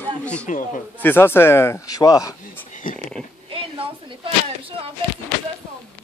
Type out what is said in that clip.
C'est ça, c'est un choix. Et non, ce n'est pas la même chose. En fait, ces bouts-là sont